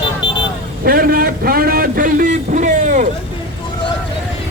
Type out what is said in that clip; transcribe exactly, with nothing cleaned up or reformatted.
શહેરના ખાડા જલ્દી પૂરો.